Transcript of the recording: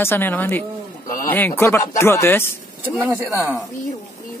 Biasane mandi. Nyenggol pedhot, Des. Seneng sik ta. Keliru, keliru.